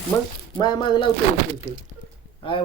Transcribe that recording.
मग माया मागं लावतो किरकिर. आई.